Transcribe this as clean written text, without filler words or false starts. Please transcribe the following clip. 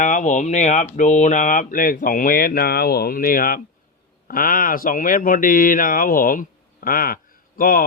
นะครับผมนี่ครับดูนะครับเลข2 เมตรนะครับผมนี่ครับ2 เมตรพอดีนะครับผม ก็